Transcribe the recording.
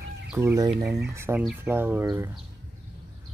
Kulay ng sunflower.